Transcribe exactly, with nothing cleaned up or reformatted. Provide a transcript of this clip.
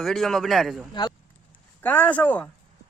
વિડીયોમાં બન્યા રહેજો. કાં છો?